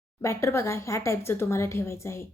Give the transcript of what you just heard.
Batter बघा ह्या टाईपचं तुम्हाला ठेवायचं आहे.